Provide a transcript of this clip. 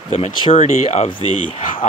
The maturity of the